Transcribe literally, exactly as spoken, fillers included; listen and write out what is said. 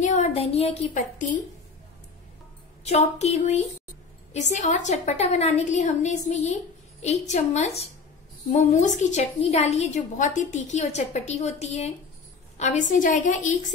और धनिया की पत्ती चॉप की हुई। इसे और चटपटा बनाने के लिए हमने इसमें ये एक चम्मच मोमोज की चटनी डाली है, जो बहुत ही तीखी और चटपटी होती है। अब इसमें जाएगा एक से।